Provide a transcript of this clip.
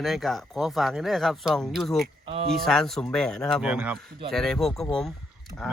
ในกะขอฝากกันด้วยครับช่อง YouTube อีสานสมแบะนะครับผม แม่นครับ จะได้พบกับผม